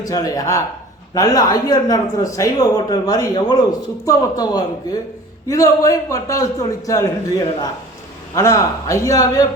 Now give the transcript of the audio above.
தொழிற்சாலையா? நல்ல ஐயர் நடத்துகிற சைவ ஹோட்டல் மாதிரி எவ்வளோ சுத்தமத்தமாக இருக்குது. இதை போய் பட்டாசு தொழிற்சாலைன்றீங்களா? ஆனால் ஐயாவே.